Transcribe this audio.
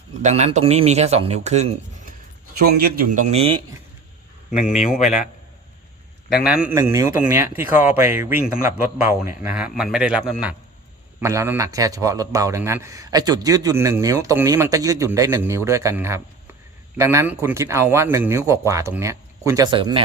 ดังนั้นตรงนี้มีแค่2นิ้วครึ่ง ช่วงยืดหยุ่นตรงนี้1นิ้วไปแล้ว ดังนั้น1นิ้วตรงเนี้ยที่เขาเอาไปวิ่งสำหรับรถเบาเนี่ยนะฮะมันไม่ได้รับน้ำหนัก มันรับน้ำหนักแค่เฉพาะรถเบาดังนั้นไอ้จุดยืดหยุ่น1นิ้วตรงนี้มันก็ยืดหยุ่นได้1นิ้วด้วยกันครับ ดังนั้นคุณคิดเอาว่า1นิ้วกว่าๆตรงเนี้ยคุณจะเสริมแหนบ